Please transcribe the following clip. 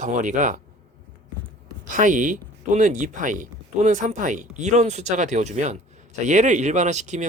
덩어리가 파이 또는 2파이 또는 3파이 이런 숫자가 되어주면, 자, 얘를 일반화시키면